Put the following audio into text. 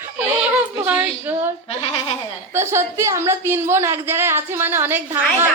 তো সত্যি আমরা তিন বোন এক জায়গায় আছি মানে অনেক ধামাকা।